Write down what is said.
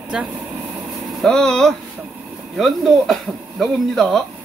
자, 자, 연도 넣어봅니다.